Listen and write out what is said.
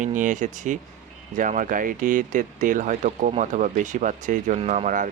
নিয়ে এসেছি যে আমার গাড়িটিতে তেল হয়তো কম অথবা বেশি পাচ্ছে, এই জন্য আমার।